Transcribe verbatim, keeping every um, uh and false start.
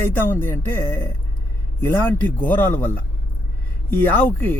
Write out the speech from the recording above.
అవుతా ఉంది అంటే ఇలాంటి ఘోరాల వల్ల. ఈ ఆవుకి.